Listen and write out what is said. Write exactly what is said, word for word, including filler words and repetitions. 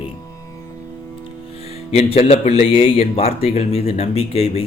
என் செல்லப்பிள்ளையே, என் வார்த்தைகள் மீது நம்பிக்கை வை.